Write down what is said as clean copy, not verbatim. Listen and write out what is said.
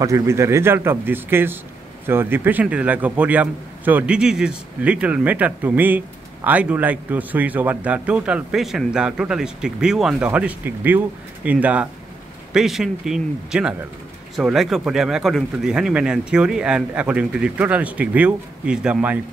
What will be the result of this case? So the patient is lycopodium. So disease is little matter to me. I do like to switch over the total patient, the totalistic view on the holistic view in the patient in general. So lycopodium, according to the Hahnemannian theory and according to the totalistic view, is the my